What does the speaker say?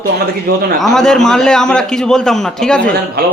তো আমাদের কিছু হতো না। আমাদের মারলে আমরা কিছু বলতাম না, ঠিক আছে? ভালো।